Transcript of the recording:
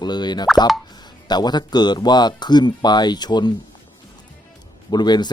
เลยนะครับ แต่ว่าถ้าเกิดว่าขึ้นไปชน บริเวณ